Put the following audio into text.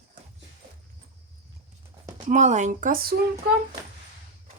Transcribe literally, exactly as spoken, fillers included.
Маленька сумка.